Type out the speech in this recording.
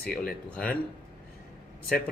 Oleh Tuhan, saya.